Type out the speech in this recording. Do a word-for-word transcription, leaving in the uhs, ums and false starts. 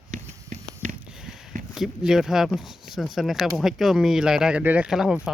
คลิปเรียวไทม์สั้นๆนะครับผมให้โจ้มีรายได้กันด้วยนะครับผมฝาก